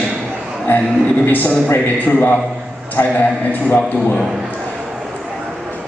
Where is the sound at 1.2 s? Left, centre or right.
Left.